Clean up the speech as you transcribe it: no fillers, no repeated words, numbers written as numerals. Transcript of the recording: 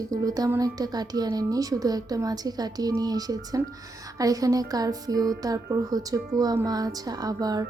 এগুলো তেমন একটা কাটিয়ে আনেননি, শুধু একটা মাছই কাটিয়ে নিয়ে এসেছেন। আর এখানে কারফিউ, তারপর হচ্ছে পোয়া মাছ, আবার।